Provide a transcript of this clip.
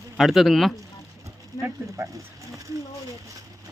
அடுத்ததுங்கம்மா? அடுத்தது பாருங்க.